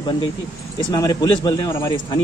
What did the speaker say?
बन गई थी। इसमें हमारे पुलिस बल ने और हमारे स्थानीय।